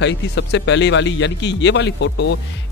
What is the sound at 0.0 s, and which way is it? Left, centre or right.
Speech, left.